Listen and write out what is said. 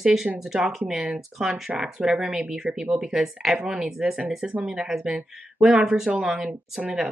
Documents, contracts, whatever it may be for people, because everyone needs this. And this is something that has been going on for so long and something that